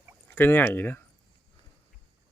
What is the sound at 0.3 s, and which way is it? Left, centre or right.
Speech, left.